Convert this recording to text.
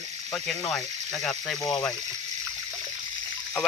ปลาเข็งหน่อยนะครับ ใส่บ่อไว้